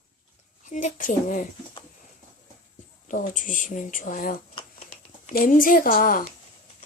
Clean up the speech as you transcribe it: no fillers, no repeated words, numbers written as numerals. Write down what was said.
핸드크림을 넣어주시면 좋아요. 냄새가.